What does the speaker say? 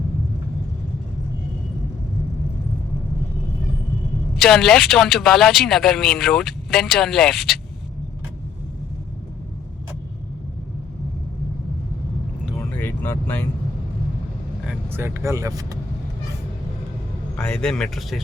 Turn left onto Balaji Nagar Main Road, then turn left. ఇదిగోండి 809 ఎగ్జాక్ట్గా left. ఇదే metro station.